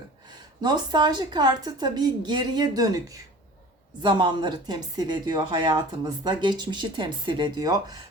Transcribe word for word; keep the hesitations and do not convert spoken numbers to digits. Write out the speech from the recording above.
Nostalji kartı tabii geriye dönük zamanları temsil ediyor hayatımızda, geçmişi temsil ediyor.